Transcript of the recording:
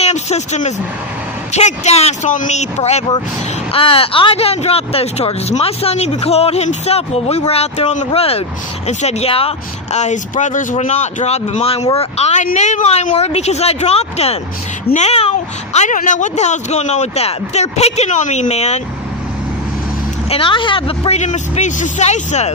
Damn system has kicked ass on me forever. I done dropped those charges. My son even called himself while we were out there on the road and said, yeah, his brothers were not dropped, but mine were. I knew mine were because I dropped them. Now, I don't know what the hell's going on with that. They're picking on me, man. And I have the freedom of speech to say so.